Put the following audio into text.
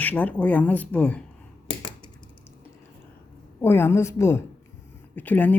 Arkadaşlar, oyamız bu. Oyamız bu. Ütülendim.